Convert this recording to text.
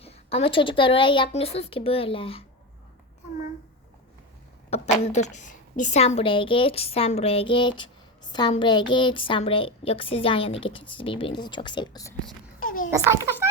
Ama çocuklar oraya yatmıyorsunuz ki böyle. Tamam. Hoppala dur. Bir sen buraya geç, sen buraya geç, sen buraya geç, sen buraya. Yok, siz yan yana geçin. Siz birbirinizi çok seviyorsunuz. Evet. Nasıl arkadaşlar?